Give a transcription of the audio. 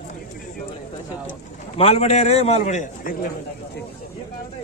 माल बढ़िया रे, माल बढ़िया. देख ले.